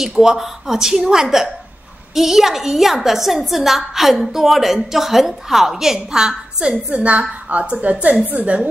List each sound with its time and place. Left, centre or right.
0.0 s a woman's voice: centre; by 8.6 s right